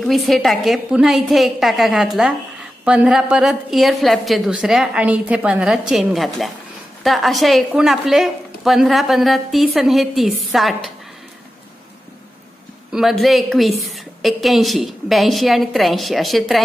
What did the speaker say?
21 हे टाके, पुन्हा इथे एक टाका घातला, 15 परत इयर फ्लॅपचे दुसऱ्या आणि इथे 15 चेन घातल्या. तर अशा एकूण आपले 15 15 30 आणि हे 30 60 मधले 21 81 82 आणि 83 असे.